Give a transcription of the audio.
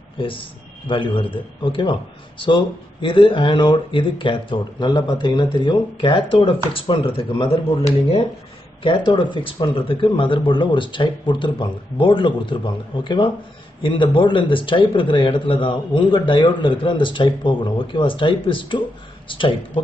S value வருது. ஓகேவா? So இது ஆனோட், இது கேத்தோட். நல்லா பார்த்தீங்கன்னா தெரியும். கேத்தோடை ஃபிக்ஸ் பண்ணுறதுக்கு மதர் போர்டில் நீங்கள் கேத்தோடை ஃபிக்ஸ் பண்ணுறதுக்கு மதர் போர்டில் ஒரு ஸ்டைப் கொடுத்துருப்பாங்க, போர்டில் கொடுத்துருப்பாங்க. ஓகேவா? இந்த போர்டில் இந்த ஸ்டைப் இருக்கிற இடத்துல தான் உங்கள் டயோடில் இருக்கிற அந்த ஸ்டைப் போகணும். ஓகேவா? Stipe is to stipe.